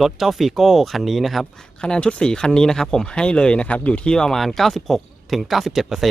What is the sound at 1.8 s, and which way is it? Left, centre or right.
Speech, centre.